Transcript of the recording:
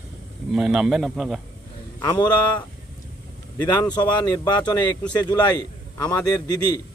মানে নামবেন আপনারা? আমরা বিধানসভা নির্বাচনে 21শে জুলাই আমাদের দিদি।